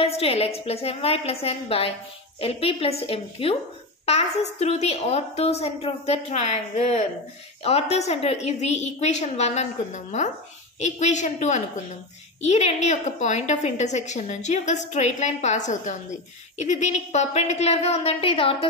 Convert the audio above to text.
To Lx plus My plus N by LP plus MQ passes through the orthocenter of the triangle. Orthocenter ఇది equation 1 అనుకుందామా, equation 2 అనుకుందాం. ఈ రెండు యొక్క point of intersection నుంచి ఒక straight line pass అవుతుంది. ఇది దీనికి పర్పెండిక్యులర్గా ఉందంటే ఇది ఆర్థో.